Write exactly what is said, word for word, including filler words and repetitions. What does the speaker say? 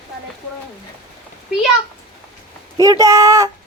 പിയോ. പിയൂട്ടാ.